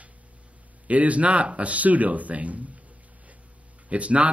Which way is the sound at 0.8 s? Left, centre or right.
Right.